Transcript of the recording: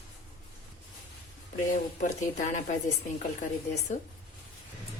આપણે ઉપરથી ધાણા ભાજી સ્પ્રિંકલ કરી દઈશું.